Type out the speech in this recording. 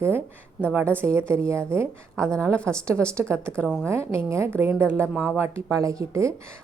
இந்த வடை செய்ய தெரியாது. அதனால் ஃபஸ்ட்டு ஃபஸ்ட்டு கற்றுக்கிறவங்க நீங்கள் கிரைண்டரில் மாவாட்டி பழகிட்டு.